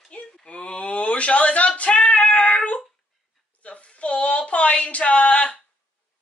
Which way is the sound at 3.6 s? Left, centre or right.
Left.